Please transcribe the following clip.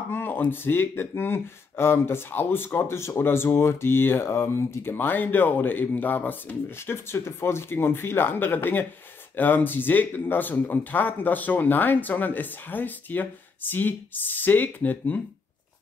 Und segneten das Haus Gottes oder so, die Gemeinde oder eben da, was in der Stiftshütte vor sich ging und viele andere Dinge. Sie segneten das und taten das so. Nein, sondern es heißt hier, sie segneten.